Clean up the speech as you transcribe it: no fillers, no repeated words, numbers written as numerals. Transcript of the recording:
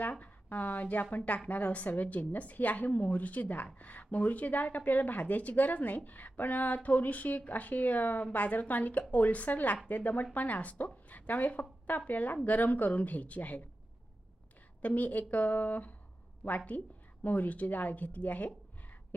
जे आपण टाकणार आहोत सर्व जिन्नस, ही आहे मोहरीची डाळ. मोहरीची डाळ आपल्याला भाजायची गरज नाही, पण थोडीशी अशी बाजारातून आणली की ओलसर लागते, दमटपणा असतो, त्यामुळे फक्त आपल्याला गरम करून घ्यायची आहे. तर मी एक वाटी मोहरीची डाळ घेतली आहे.